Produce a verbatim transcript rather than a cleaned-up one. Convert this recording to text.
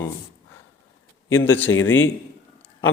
இந்த செய்தி.